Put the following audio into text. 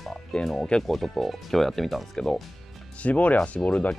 かっていうのを結構ちょっと今日やってみたんですけど、絞りゃ絞るだ。